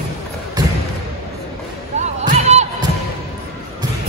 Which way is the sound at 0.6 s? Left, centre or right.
Centre.